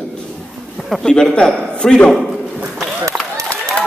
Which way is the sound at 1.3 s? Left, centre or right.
Left.